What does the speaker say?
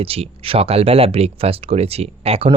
সকালবেলা ব্রেকফাস্ট করেছি। এখনও।